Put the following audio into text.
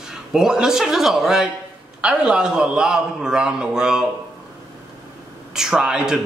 But let's check this out, right? I realize what a lot of people around the world try to